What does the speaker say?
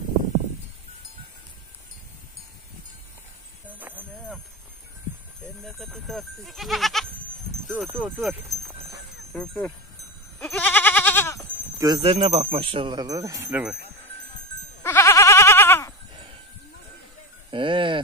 Anam. Sen ne kadar tatlısın. Dur dur dur. Dur dur. Gözlerine bak maşallah. Şuna bak. He.